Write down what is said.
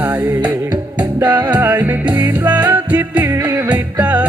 ได้ไม่ดีแล้วที่ดีไม่ได้